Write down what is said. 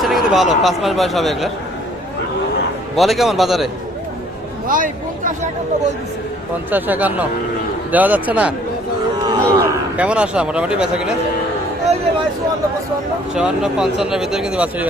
সেটা কিন্তু ভালো, 5 মাস বয়স হবে এগুলার। বলে কেমন বাজারে? ভাই 50-51 বলতেছে। 50-51 দেওয়া যাচ্ছে না? কেমন আসা মোটামুটি বেচা কিনা? এই যে ভাই 54-55। 54-55-এর ভিতরে কিন্তু বাচ্চাটি।